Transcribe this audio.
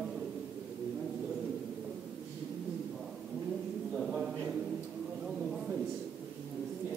Face.